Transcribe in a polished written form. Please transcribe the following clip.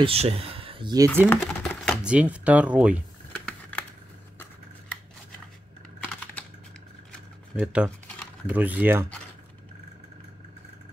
Дальше едем. День второй. Это, друзья,